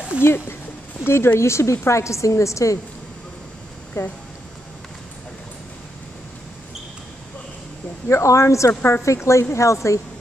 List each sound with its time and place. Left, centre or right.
0.2 s a woman's voice: left
3.9 s a woman's voice: left
8.1 s a woman's voice: left